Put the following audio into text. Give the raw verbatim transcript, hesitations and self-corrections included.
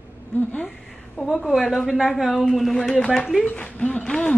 Mm-mm. Ou poko wè lè w vin lakay yon moun ou mande bat li? Mm-mm.